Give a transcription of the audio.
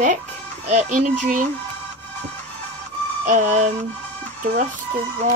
Back, Energy, Restaurant.